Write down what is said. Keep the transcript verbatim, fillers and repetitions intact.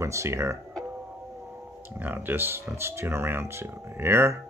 Frequency here. Now just let's tune around to here.